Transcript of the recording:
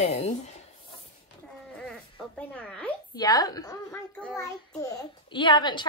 Open our eyes? Yep. Oh my God, I did. You haven't tried.